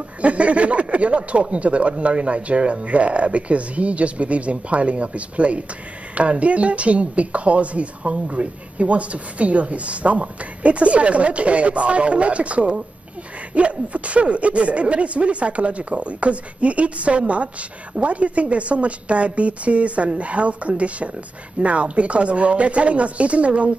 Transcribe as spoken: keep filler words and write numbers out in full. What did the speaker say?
You're not, you're not talking to the ordinary Nigerian there, because he just believes in piling up his plate and Yeah, eating because he's hungry. He wants to feel his stomach. It's a He doesn't care psychological. It's about all that. psychological. Yeah, true. It's You know. It, but it's really psychological because you eat so much. Why do you think there's so much diabetes and health conditions now? Because they're telling us eating the wrong